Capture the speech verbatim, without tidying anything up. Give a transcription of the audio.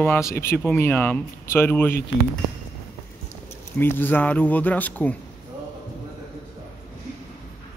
Vás i připomínám, co je důležitý, mít vzadu odrazku.